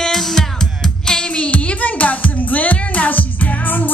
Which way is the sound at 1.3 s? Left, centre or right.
Left.